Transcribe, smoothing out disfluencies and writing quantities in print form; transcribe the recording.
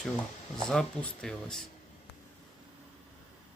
Все, запустилось.